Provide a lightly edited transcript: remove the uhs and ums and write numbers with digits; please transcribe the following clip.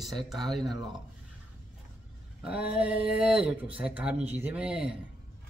Xaiv kav li na los. Yuav tsum xaiv kav me ntsis thiab me.